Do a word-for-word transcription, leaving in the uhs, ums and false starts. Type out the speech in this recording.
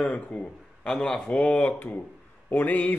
Anular voto, ou nem ir.